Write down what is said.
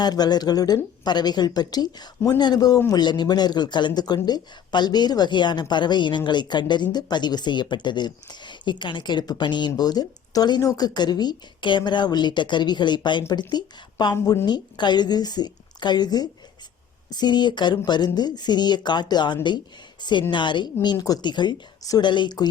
ஆர்வலர்களுடன் பறவைகள் பற்றி முன் அனுபவம் உள்ள நிபுணர்கள் கலந்து கொண்டு பல்வேறு வகையான பறவை இனங்களை கண்டறிந்து பதிவு செய்யப்பட்டது. இக்கணக்கெடுப்பு பணியின் போது தொலைநோக்கு கருவி, கேமரா உள்ளிட்ட கருவிகளை பயன்படுத்தி பாம்புண்ணி, கழுகு, சிறிய கரும்பருந்து, சிறிய காட்டு ஆந்தை, செந்நாரை, மீன் கொத்திகள், சுடலை குயில்.